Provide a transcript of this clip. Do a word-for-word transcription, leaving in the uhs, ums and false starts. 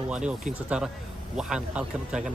Waa anigoo King Satara. Waxaan halkan u taagan.